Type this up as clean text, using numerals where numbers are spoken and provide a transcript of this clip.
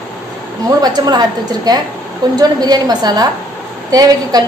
3 பச்சை மிளகா எடுத்து வச்சுருக்கேன். கொஞ்சோண்டு பிரியாணி மசாலா, தேவைக்கு கல்.